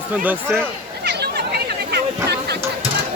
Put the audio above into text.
ধরছে।